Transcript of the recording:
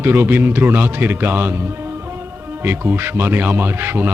রবীন্দ্রনাথের গান। 21 মানে আমার সোনা।